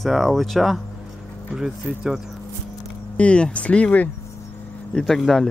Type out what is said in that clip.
Алыча уже цветет. И сливы и так далее.